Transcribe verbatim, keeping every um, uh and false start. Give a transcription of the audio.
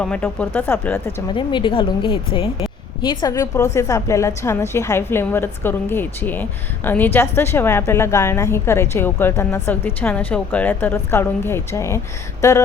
टोमॅटोपुरतंच आपल्याला त्याच्यामध्ये मीठ घालून घ्यायचं आहे. ही सगळी प्रोसेस आपल्याला छान अशी हाय फ्लेमवरच करून घ्यायची आहे आणि जास्त शेवया आपल्याला गाळ नाही करायची. उकळताना अगदी छान अशा उकळल्या तरच काढून घ्यायच्या आहे. तर.